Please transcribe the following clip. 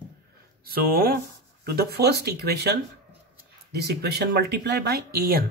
So to the first equation, this equation multiply by an.